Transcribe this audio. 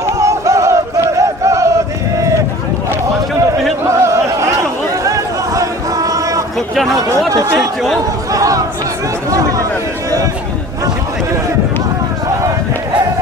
Başkan da.